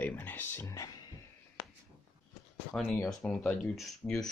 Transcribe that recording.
Ei mene sinne. Ai niin, jos mulla on tää.